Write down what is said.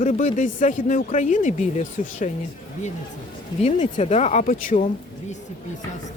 Гриби десь з Західної України білі сушені? Вінниця. Вінниця, да? А по чому? 250.